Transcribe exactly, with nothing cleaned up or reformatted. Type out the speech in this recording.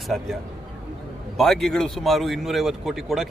ಸಾಧ್ಯ? ಬಾಕಿಗಳು ಸುಮಾರು ಇನ್ನೂರೈವತ್ತು ಕೋಟಿ ಕೊಡಕ್ಕೆ.